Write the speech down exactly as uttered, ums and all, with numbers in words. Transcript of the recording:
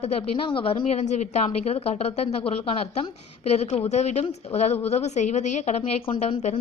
அப்படின்னா அவங்க வறுமை அடைஞ்சு விட்டான் அப்படிங்கிறது காட்டுறது தான் இந்த குறளுக்கான அர்த்தம். பிறருக்கு உதவிடும், அதாவது உதவு செய்வதையே கடமையாய் கொண்டவன் பெரும்.